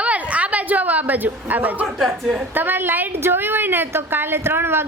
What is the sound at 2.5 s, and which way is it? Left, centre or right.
A woman's voice, right.